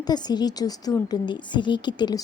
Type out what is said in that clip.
సిరి చూస్తూ ఉంటుంది. సిరికి తెలుసు.